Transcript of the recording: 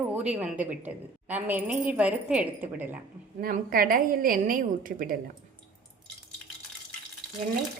ஊறி வந்து விட்டது. நாம் எண்ணெயில் வறுத்து எடுத்து விடலாம். நாம் கடாயில் எண்ணெய் ஊற்றி விடலாம். எண்ணெய்.